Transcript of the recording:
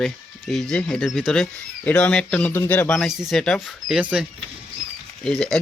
এই যে এটার ভিতরে এটাও আমি একটা নতুন করে বানাইছি সেট আপ, ঠিক আছে। এই যে।